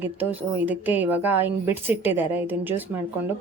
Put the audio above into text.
ಇತ್ತು. ಸೊ ಇದಕ್ಕೆ ಇವಾಗ ಹಿಂಗೆ ಬಿಡಿಸಿಟ್ಟಿದ್ದಾರೆ, ಇದನ್ನು ಜ್ಯೂಸ್ ಮಾಡಿಕೊಂಡು.